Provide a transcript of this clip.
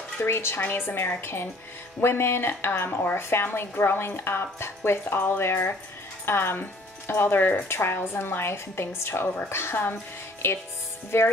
Three Chinese American women or a family growing up with all their trials in life and things to overcome. It's very